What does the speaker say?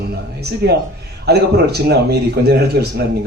சரியா? அதுக்கப்புறம் ஒரு சின்ன அமைதி. கொஞ்ச நேரத்தில் சொன்னார், நீங்கள்.